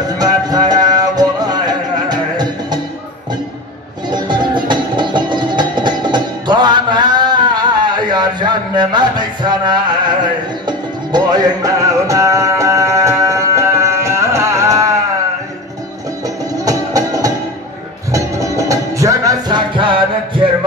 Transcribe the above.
Xizmatda bo'lay. Dona yorjon nima deysan ay, bo'yingni Jana sakani terma.